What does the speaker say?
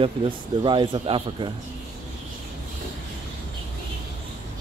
This the rise of Africa.